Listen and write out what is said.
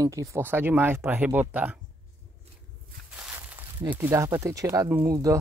Tem que forçar demais para rebotar. E aqui dava para ter tirado muda, ó.